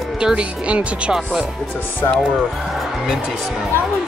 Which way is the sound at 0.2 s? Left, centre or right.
Centre.